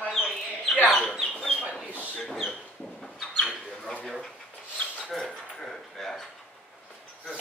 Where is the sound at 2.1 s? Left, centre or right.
Centre.